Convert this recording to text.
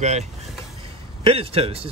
Okay. It is toast.